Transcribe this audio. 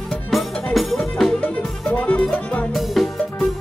เบิ่งก็ได้สุขใจ หมอลำเพิ่นว่านี่